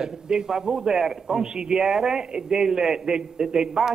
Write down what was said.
Del Babuder consigliere del Bagno.